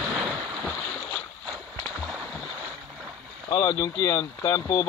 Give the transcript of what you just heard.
Haladjunk ilyen tempóban.